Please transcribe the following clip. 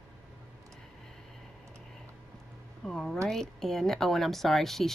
All right, and oh, and I'm sorry, she's